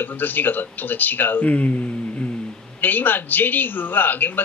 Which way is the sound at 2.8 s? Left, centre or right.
Left.